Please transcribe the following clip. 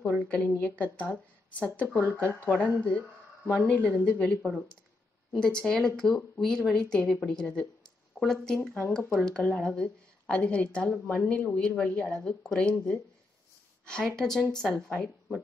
பொருட்களின் இயக்கத்தால் சத்துப் பொருட்கள் தொடர்ந்து மண்ணிலிருந்து வெளிப்படும். இந்தச் செயலுக்கு உயிர்வளி தேவைப்படுகிறது. குளத்தின் அங்கப் பொருட்கள் அளவு அதிகரித்தால் மண்ணில் உயிர்வளி அளவு குறைந்து ஹைட்ரஜன் சல்பைடு.